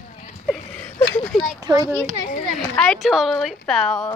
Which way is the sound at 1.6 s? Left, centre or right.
Centre.